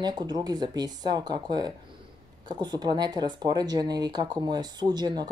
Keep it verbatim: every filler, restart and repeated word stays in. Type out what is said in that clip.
Neko drugi zapisao kako je, kako su planete raspoređene ili kako mu je suđeno.